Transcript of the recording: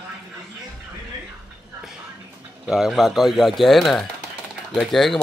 Rồi ông bà coi gà chế nè, gà chế cái.